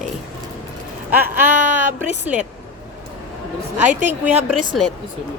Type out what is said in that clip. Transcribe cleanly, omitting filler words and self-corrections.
Bracelet. I think we have bracelet.